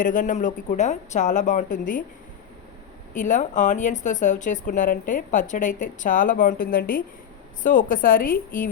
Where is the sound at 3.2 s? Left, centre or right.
Left.